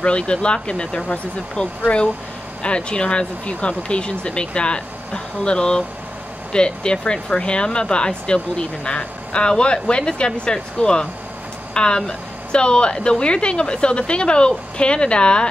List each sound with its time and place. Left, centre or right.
0.0 s speech: centre